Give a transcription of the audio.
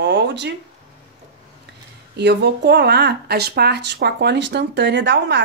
Molde. E eu vou colar as partes com a cola instantânea da Almah.